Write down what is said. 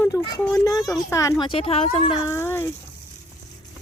ทุกคนน่าสงสารหัวไชเท้าจังเลย